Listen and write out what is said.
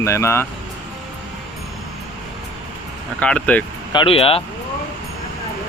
नाही ना. काढतोय, काढूया.